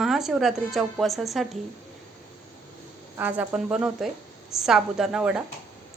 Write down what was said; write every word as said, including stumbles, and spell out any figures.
महाशिवरात्रीच्या उपवासासाठी आज आपण बनवतोय साबुदाणा वडा.